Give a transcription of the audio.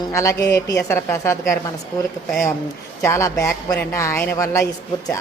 అలాగే టిఎస్ఆర్ ప్రసాద్ గారు మన స్కూల్కి చాలా బ్యాక్ బోన్ అండి. ఆయన వల్ల ఈ స్కూల్.